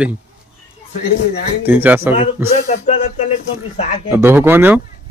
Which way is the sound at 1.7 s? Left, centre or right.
Centre.